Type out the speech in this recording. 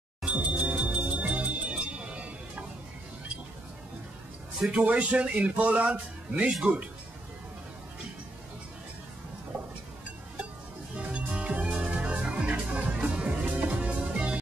Situation in Poland nicht gut.